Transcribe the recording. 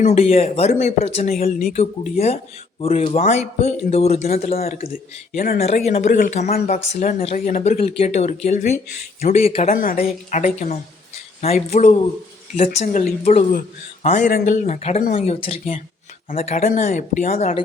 என்னுடைய வறுமை பிரச்சனைகள் நீக்கக்கூடிய ஒரு வாய்ப்பு இந்த ஒரு தினத்தில் தான் இருக்குது. ஏன்னா நிறைய நபர்கள் கமெண்ட் பாக்ஸில் நிறைய நபர்கள் கேட்ட ஒரு கேள்வி, என்னுடைய கடன் அடைக்கணும், நான் இவ்வளவு லட்சங்கள் இவ்வளவு ஆயிரங்கள் நான் கடன் வாங்கி வச்சுருக்கேன், அந்த கடனை எப்படியாவது.